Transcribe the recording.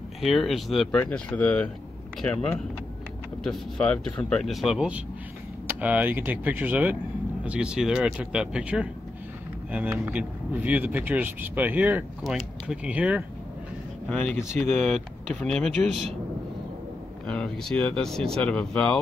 Here is the brightness for the camera, up to 5 different brightness levels. You can take pictures of it. As you can see there, I took that picture. And then we can review the pictures just by here, clicking here. And then you can see the different images. I don't know if you can see that, that's the inside of a valve.